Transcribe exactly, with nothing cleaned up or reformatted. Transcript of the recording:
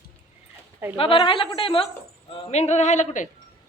बाबा राहायला कुठे आहे मग? मेंढर राहायला कुठे?